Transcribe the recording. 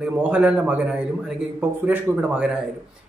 അല്ലെങ്കിൽ മോഹൻലാലിന്റെ മകനായാലും അല്ലെങ്കിൽ ഇപ്പോൾ സുരേഷ് ഗോപിയുടെ മകനായാലും.